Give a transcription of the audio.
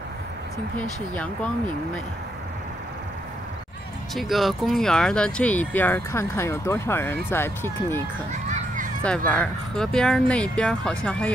今天是阳光明媚。这个公园的这一边，看看有多少人在 picnic，在玩。河边那边好像还有。